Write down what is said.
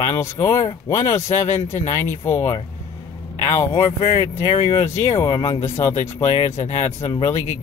Final score, 107-94. Al Horford, Terry Rozier were among the Celtics players that had some really good